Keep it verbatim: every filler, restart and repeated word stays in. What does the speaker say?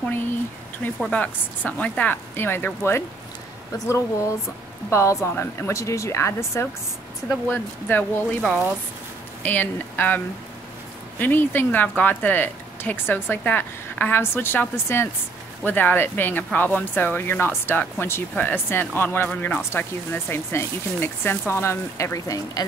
twenty, twenty-four bucks, something like that. Anyway, they're wood with little wools balls on them. And what you do is you add the soaks to the wood, the woolly balls, and um, anything that I've got that takes soaks like that, I have switched out the scents without it being a problem, so you're not stuck once you put a scent on one of them, you're not stuck using the same scent. You can mix scents on them, everything. And